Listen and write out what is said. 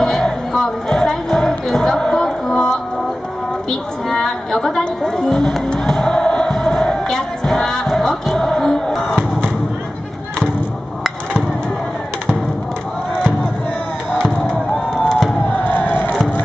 神戸国際大学附属高校、ピッチャー横谷君、キャッチャー沖君。